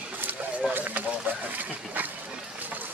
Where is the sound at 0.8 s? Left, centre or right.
Right.